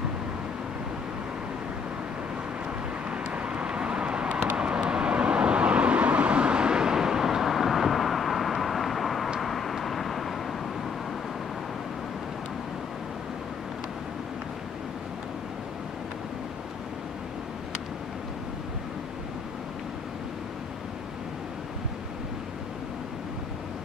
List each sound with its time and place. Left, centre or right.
3.1 s vehicle: right; by 10.3 s centre